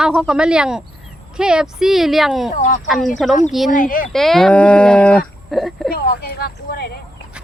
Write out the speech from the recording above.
เอาเขาก็มาเลี้ยง KFC เลี้ยงอันขนมจีนเต็ม เออ ไม่ออกใจว่ากูอะไรเด้